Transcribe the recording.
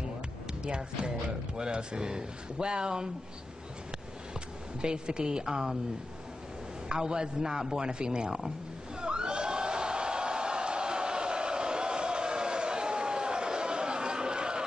Yes, babe. What else it is? Well, basically, I was not born a female.